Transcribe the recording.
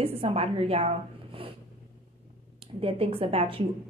This is somebody here, y'all, that thinks about you